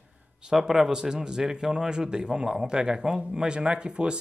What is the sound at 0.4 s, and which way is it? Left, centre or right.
A man's voice, centre.